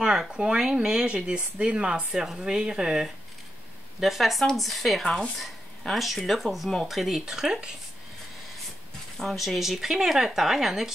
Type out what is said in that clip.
Un coin, mais j'ai décidé de m'en servir de façon différente. Hein, je suis là pour vous montrer des trucs. Donc, j'ai pris mes retailles. Il y en a qui